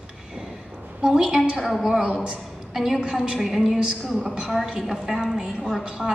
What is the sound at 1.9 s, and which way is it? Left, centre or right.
Speech, right.